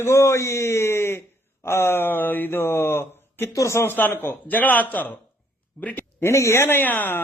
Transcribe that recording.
ಈ ಇದು ಕಿತ್ತೂರು ಸಂಸ್ಥಾನಕ್ಕೂ ಜಗಳ ಹಚ್ಚಾರು ಬ್ರಿಟಿಷ್. ನಿನಗೆ ಏನಯ್ಯ?